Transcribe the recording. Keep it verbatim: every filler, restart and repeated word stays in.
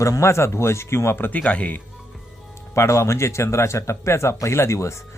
ब्रह्माचा ध्वज किंवा प्रतीक आहे. पाडवा म्हणजे चंद्राच्या टप्प्याचा पहिला दिवस.